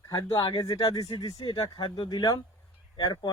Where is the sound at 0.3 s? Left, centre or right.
Left.